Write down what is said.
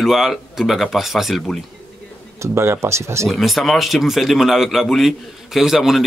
Lwa, tout bagay ap fasil pou li. Tout bagay ap pase fasil. Wi, men sa m achte pou m fè demann avèk lwa pou li, kèlkeswa moun.